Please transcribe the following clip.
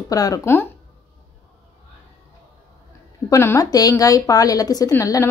சூப்பராக இருக்கும். இப்போ நம்ம தேங்காய் பால் எல்லாத்தையும் சேர்த்து நல்லா நம்ம